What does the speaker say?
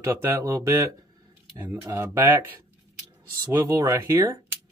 Up that little bit and back swivel right here.